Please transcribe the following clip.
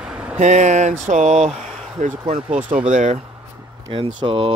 And so there's a corner post over there. And so